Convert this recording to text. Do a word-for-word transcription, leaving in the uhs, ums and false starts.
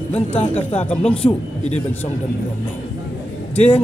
Menta karta kam longsu ide ben song dan burom no. Te.